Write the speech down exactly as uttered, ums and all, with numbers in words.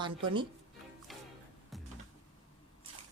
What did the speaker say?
ตัวนี้